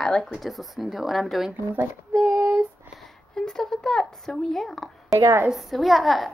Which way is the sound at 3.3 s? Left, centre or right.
Centre.